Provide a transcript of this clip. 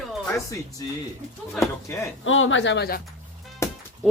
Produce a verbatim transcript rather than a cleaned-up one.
할 수 있지. 이렇게. 어, 맞아, 맞아.